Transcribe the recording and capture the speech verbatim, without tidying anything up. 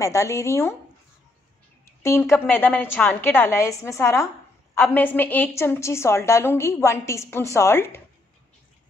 मैदा ले रही हूँ। तीन कप मैदा मैंने छान के डाला है इसमें सारा। अब मैं इसमें एक चमची सॉल्ट डालूंगी, one teaspoon salt.